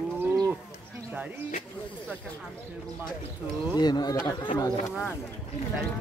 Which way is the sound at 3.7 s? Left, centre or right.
Left.